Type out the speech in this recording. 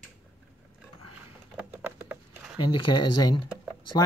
Indicators in.